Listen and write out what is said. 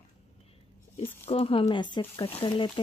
इसको हम ऐसे कट कर लेते।